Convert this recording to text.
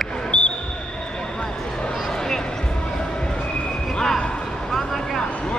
Два нога.